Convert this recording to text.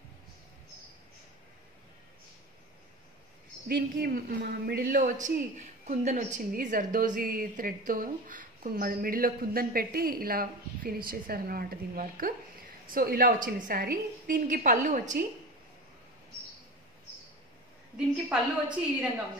దీనికి మిడిల్లో వచ్చి కుందన్ వచ్చింది, జర్దోజీ థ్రెడ్తో మిడిల్లో కుందన్ పెట్టి ఇలా ఫినిష్ చేశారనమాట దీని వర్క్. సో ఇలా వచ్చింది శారీ. దీనికి పళ్ళు వచ్చి ఈ విధంగా ఉంది.